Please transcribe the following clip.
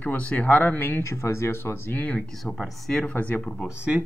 Que você raramente fazia sozinho e que seu parceiro fazia por você.